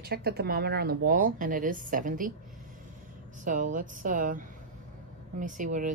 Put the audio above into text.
Check the thermometer on the wall, and it is 70. So let me see what it